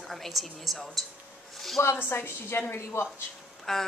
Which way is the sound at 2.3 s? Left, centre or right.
Left.